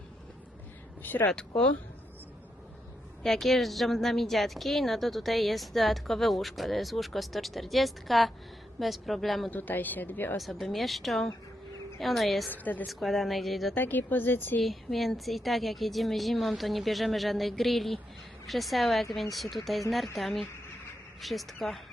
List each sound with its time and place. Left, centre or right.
1.0 s speech: left
1.3 s speech: centre
3.2 s a woman's voice: centre
9.5 s speech: left
10.3 s a woman's voice: centre
12.5 s speech: left
12.9 s a woman's voice: centre
13.7 s speech: left
14.6 s a woman's voice: centre